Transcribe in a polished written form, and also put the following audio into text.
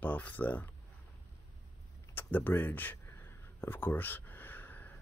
Off the bridge, of course.